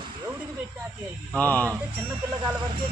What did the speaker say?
దేవుడికి పెట్టినాటి అవి. ఎందుకంటే చిన్న పిల్లగాళ్ళ వరకే.